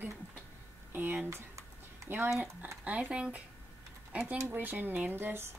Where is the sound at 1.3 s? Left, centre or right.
Right.